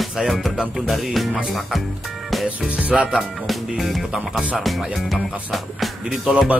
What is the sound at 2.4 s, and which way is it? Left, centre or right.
Music, right.